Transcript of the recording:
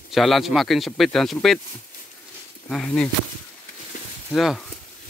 Jalan semakin sempit dan sempit. Nah, ini. Aduh.